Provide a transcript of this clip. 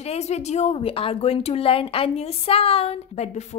Today's video we are going to learn a new sound, but before